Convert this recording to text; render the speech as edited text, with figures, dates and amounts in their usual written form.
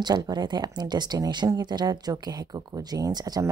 चल पड़े थे अपनी डेस्टिनेशन की तरफ, जो कि है कोको जीन्स। अच्छा।